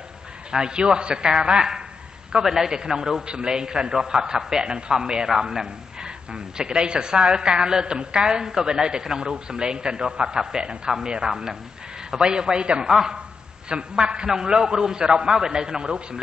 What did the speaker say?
យសសការៈក៏វានៅតែក្នុងរូបសំឡេងក្លិនរសផោដ្ឋព្វៈនិងធម្មារម្មណ៍ហ្នឹង។ សេចក្តីសរសើរការលើកតម្កើងក៏វានៅតែក្នុងរូបសំឡេងក្លិនរសផោដ្ឋព្វៈនិងធម្មារម្មណ៍ហ្នឹង។ អ្វីអ្វីទាំងអស់សម្បត្តិក្នុងលោករួមសរុបមកវានៅក្នុងរូបសំ